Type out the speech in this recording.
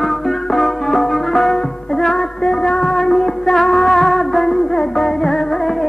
रात राणीचा गंध दरवळे.